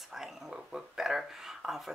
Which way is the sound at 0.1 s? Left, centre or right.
Centre.